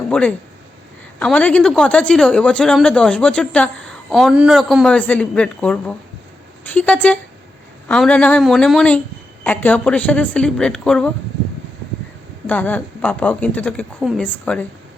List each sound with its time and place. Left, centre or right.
0.1 s a woman's voice: centre
12.5 s a woman's voice: centre